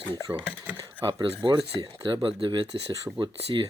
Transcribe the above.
Нічого. А при зборці треба дивитися, щоб оці.